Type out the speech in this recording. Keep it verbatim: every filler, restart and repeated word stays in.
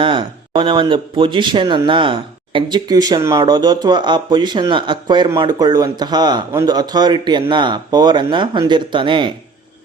ಅವನ ಒಂದು ಪೊಸಿಷನ್ ಅನ್ನ ಎಕ್ಸಿಕ್ಯೂಷನ್ ಮಾಡೋದು ಅಥವಾ ಆ ಪೊಸಿಷನ್ ಅಕ್ವೈರ್ ಮಾಡಿಕೊಳ್ಳುವಂತಹ ಒಂದು ಅಥಾರಿಟಿಯನ್ನ, ಪವರ್ ಅನ್ನ ಹೊಂದಿರ್ತಾನೆ.